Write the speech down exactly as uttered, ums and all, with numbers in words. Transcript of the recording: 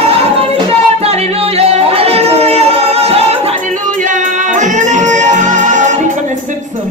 Somebody shout hallelujah. Hallelujah. Shout hallelujah. Hallelujah. Deaconess Simpson.